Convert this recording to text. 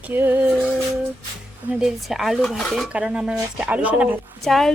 এখানে দিয়ে দিচ্ছে আলু ভাতে, কারণ আমরা আজকে আলু সোনা ভাত। চাল।